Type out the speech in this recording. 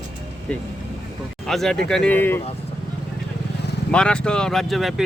आज या ठिकाणी महाराष्ट्र राज्यव्यापी.